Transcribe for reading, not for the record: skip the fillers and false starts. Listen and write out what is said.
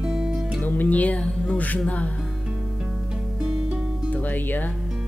Но мне нужна твоя.